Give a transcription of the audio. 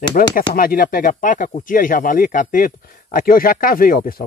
Lembrando que essa armadilha pega paca, cutia, javali, cateto. Aqui eu já cavei, ó, pessoal.